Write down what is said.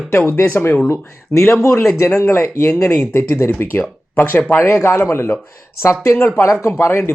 ഒറ്റ ഉദ്ദേശമേ ഉള്ളൂ, നിലമ്പൂരിലെ ജനങ്ങളെ എങ്ങനെയും തെറ്റിദ്ധരിപ്പിക്കുക. പക്ഷേ പഴയ കാലമല്ലല്ലോ, സത്യങ്ങൾ പലർക്കും പറയേണ്ടി.